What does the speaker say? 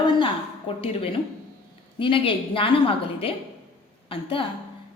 ಕೊಟ್ಟಿರುವೆನು, ನಿನಗೆ ಜ್ಞಾನವಾಗಲಿದೆ ಅಂತ.